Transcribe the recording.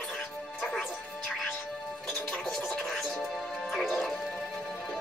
Çok mu acil? Çok acil. Bütün planı değiştirecek kadar acil. Tamam, geliyorum.